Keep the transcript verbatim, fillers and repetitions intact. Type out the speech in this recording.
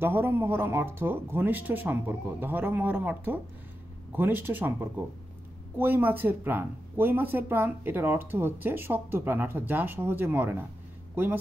দহরম মহরম অর্থ ঘনিষ্ঠ সম্পর্ক। দহরম মহরম অর্থ ঘনিষ্ঠ সম্পর্ক। কই মাছের প্রাণ, কই মাছের প্রাণ এটার অর্থ হচ্ছে শক্ত প্রাণ, অর্থাৎ যা সহজে মরে না। কই মাছ।